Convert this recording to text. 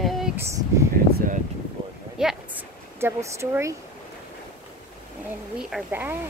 It's 2 floors, right? Yeah, it's double story. And we are back.